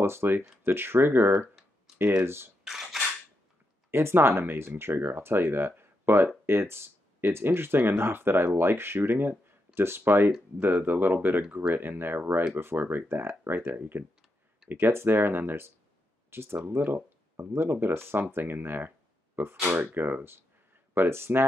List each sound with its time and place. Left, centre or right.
0.0 s speech: right
2.6 s cutlery: centre
3.9 s speech: right